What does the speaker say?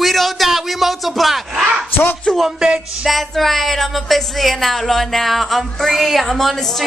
We don't die, we multiply. Talk to him, bitch. That's right. I'm officially an outlaw now. I'm free. I'm on the street.